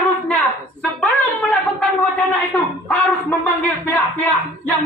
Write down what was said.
Harusnya sebelum melakukan wacana itu harus memanggil pihak-pihak yang